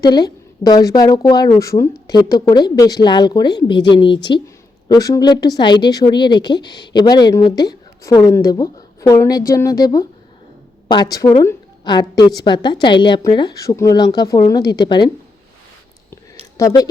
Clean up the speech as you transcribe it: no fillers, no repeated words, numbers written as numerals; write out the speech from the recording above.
তেলে 10-12 কোয়া রসুন থেতো করে বেশ লাল করে ভেজে নিয়েছি। রসুনগুলো একটু সাইডে সরিয়ে রেখে এবার এর মধ্যে ফোড়ন দেব। ফোড়নের জন্য দেব 5 ফোড়ন আর তেজপাতা। চাইলে আপনারা শুকনো লঙ্কা ফোড়নও দিতে পারেন, তবে।